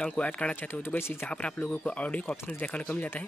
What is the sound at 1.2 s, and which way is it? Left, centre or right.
Speech, left.